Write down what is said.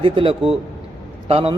బాధితులకు.